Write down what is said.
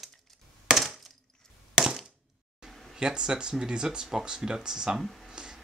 Jetzt setzen wir die Sitzbox wieder zusammen.